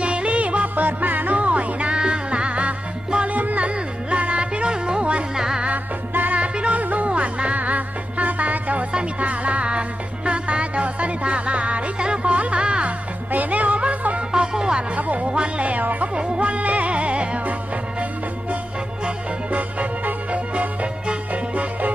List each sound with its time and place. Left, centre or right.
0.0 s music: right; by 5.6 s centre
6.3 s music: right
13.3 s music: right; by 14.9 s centre
15.0 s music: right
15.2 s music: right
19.0 s music: right